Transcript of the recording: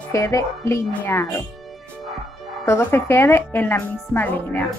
quede lineado, todo que quede en la misma línea.